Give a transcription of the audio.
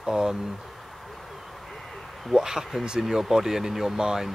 On what happens in your body and in your mind.